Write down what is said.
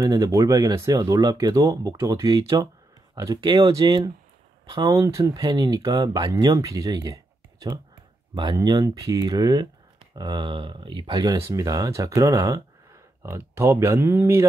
했는데 뭘 발견했어요? 놀랍게도 목적어 뒤에 있죠? 아주 깨어진 fountain pen이니까 만년필이죠, 이게. 그렇죠? 만년필을 발견했습니다. 자, 그러나 더 면밀한